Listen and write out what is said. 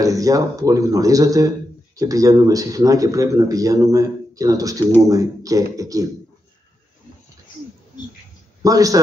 Καρυδιά που όλοι γνωρίζετε και πηγαίνουμε συχνά και πρέπει να πηγαίνουμε και να τους τιμούμε και εκεί. Μάλιστα.